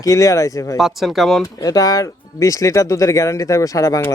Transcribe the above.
Clear আছে ভাই। পাচ্ছেন কেমন? এটার 20 লিটার দুধের গ্যারান্টি থাকবে সারা বাংলা।